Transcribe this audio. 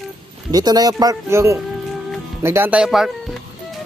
Dito na yung park, yung nagdaan tayo park.